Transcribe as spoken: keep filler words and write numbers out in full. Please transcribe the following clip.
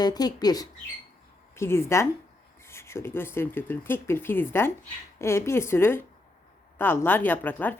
Tek bir filizden, şöyle göstereyim kökünü, tek bir filizden bir sürü dallar, yapraklar.